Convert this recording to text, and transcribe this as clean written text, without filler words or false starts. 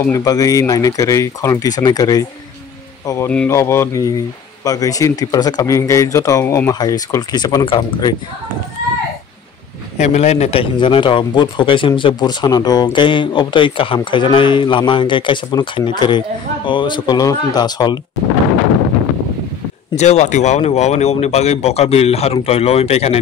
Oboni bagwi nainai kwrwi, khorang tisanai kwrwi. Oboni bagwi chini Tiprasa kami hwnkhe joto omo hai school kisa phano kaham kwrwi. MLA neta hinjaknai rok vote phukai simi se vote sano do, hwnkhe obo tei kaham khaijaknai lama hwnkhe kaisa phano khainai kwrwi. O school o da sol. Je watwi wawani wawani oboni bagwi boka bil harung toi loi paikha.